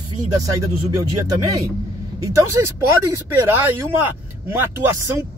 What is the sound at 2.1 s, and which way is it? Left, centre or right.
Speech, centre.